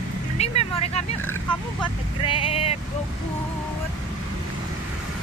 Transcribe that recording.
Mending memori kamu buat Grab, GoFood.